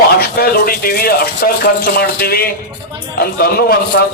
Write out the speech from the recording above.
ಅಷ್ಟೇ ದುಡಿತೀವಿ, ಅಷ್ಟೇ ಖರ್ಚು ಮಾಡ್ತೀವಿ ಅಂತ ಅನ್ನುವಂಥದ್ದು.